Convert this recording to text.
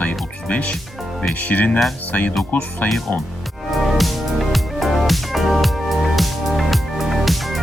Sayı 35 ve Şirinler sayı 9 sayı 10.